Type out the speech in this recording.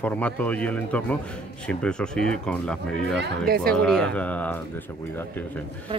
Formato y el entorno, siempre eso sí, con las medidas adecuadas de seguridad que se.